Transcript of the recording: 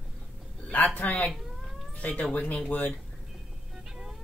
Last time I played the Awakening Wood.